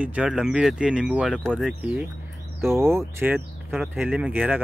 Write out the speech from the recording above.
जड़ लंबी रहती है नींबू वाले पौधे की, तो छेद थोड़ा थैली में गहरा।